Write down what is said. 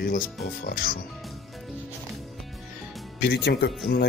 По фаршу. Перед тем, как